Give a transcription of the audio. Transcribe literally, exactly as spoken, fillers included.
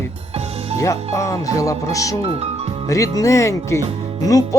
Я ангела прошу, рідненький, ну.